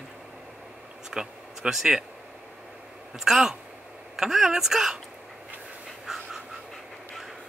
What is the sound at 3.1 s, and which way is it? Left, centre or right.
A woman's voice, centre.